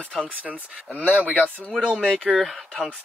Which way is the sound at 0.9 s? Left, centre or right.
Left.